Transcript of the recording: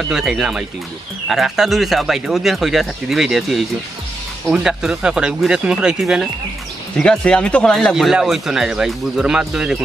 মাধ্যমে তাইরে লামাইতে অইবো। আর রাস্তা ধরি চাও বাইরে, ওদিন কইরা ছাত্রী দি বাইরে তুই আইছো। ও ডাক্তারে করাই, ঘুরে তুমি করাইতে অইবে না। ঠিক আছে, আমি তো করানি লাগবো রে ইলা ভাই। অইতো না রে ভাই, বুঝর মাধ্যমে দেখুন।